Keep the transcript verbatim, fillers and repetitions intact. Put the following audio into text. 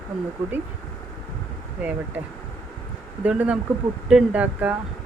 ഒന്നുകൂടി വേവട്ടെ. ഇതുകൊണ്ട് നമുക്ക് പുട്ടുണ്ടാക്കാം.